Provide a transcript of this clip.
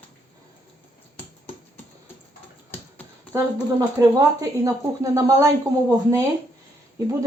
Зараз буду накривати і на кухні на маленькому вогні. І буде.